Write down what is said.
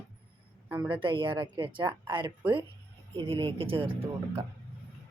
നമ്മുടെ തയ്യാറാക്കി വെച്ച അരപ്പ് ഇതിലേക്ക് ചേർത്ത് കൊടുക്കാം.